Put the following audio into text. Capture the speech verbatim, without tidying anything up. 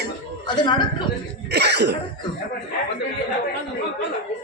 அது நடக்கும், நடக்கும்.